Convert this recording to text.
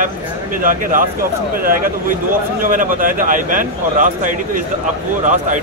पे जाके रास्त के ऑप्शन पे जाएगा तो वही दो ऑप्शन जो मैंने बताए थे, आईबैन और रास्त आईडी, तो अब वो रास्त आईडी।